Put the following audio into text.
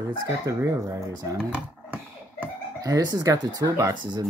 It's got the RealRyders on it. Hey, this has got the toolboxes in